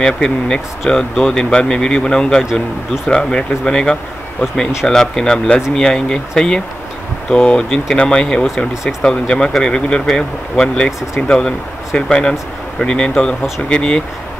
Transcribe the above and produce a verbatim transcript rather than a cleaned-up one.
मैं फिर नेक्स्ट दो दिन बाद में वीडियो बनाऊंगा, जो दूसरा मेरिट लिस्ट बनेगा उसमें इंशाल्लाह आपके नाम लाजमी आएंगे। सही है। तो जिनके नाम आए हैं वो seventy six thousand जमा करें रेगुलर पे, one lakh sixteen thousand self finance, twenty nine thousand hostel के लिए।